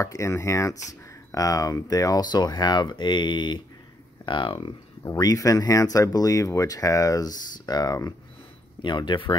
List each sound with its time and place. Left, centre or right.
0.0 s speech: left
5.1 s speech: left
8.8 s speech: left